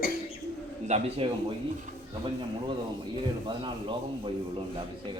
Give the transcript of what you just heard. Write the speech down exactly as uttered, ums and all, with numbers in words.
இந்த அபிஷேகம் போய் பிரபஞ்சம் முழுவதும் ஈரேழு பதினாலு லோகமும் போய் விழும் இந்த அபிஷேகம்.